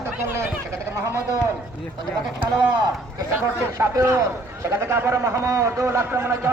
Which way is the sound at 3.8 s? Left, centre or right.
Right.